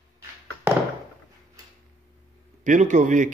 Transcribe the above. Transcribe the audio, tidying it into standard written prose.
Pelo que eu vi aqui,